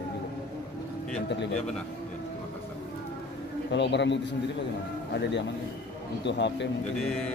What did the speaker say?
Iya, yang terlibat. Iya benar, ya, Makassar. Kalau barang bukti sendiri bagaimana? Ada diamankan untuk HP mungkin? Jadi.